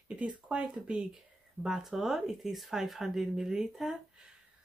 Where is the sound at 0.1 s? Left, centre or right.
Right.